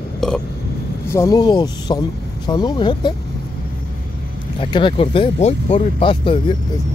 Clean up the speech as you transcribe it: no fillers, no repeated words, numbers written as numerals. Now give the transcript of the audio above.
Saludos, salud, mi gente. Ya que me acordé, voy por mi pasta de dientes.